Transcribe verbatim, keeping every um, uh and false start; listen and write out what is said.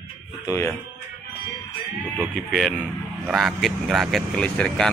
Itu ya. Udah ben ngerakit ngerakit kelistrikan.